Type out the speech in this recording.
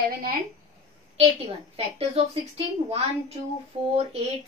7 and 81. Factors of 16, 1, 2, 4, 8,